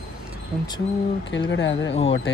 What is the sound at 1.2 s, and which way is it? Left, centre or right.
Speech, left.